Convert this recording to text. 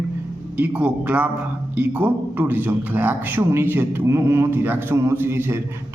Eco club, eco tourism. তাহলে 119-এর 29, 129-এর।